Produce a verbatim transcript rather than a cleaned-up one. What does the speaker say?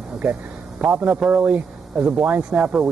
Okay, popping up early as a blind snapper. We